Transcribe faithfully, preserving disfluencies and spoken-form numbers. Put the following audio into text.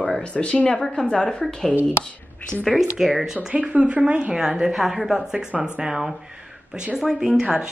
So she never comes out of her cage. She's very scared. She'll take food from my hand. I've had her about six months now, but she doesn't like being touched.